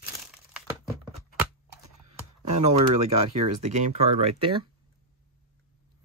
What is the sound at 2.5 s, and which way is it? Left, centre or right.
Speech, centre.